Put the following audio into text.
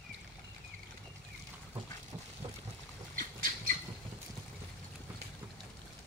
(no speech)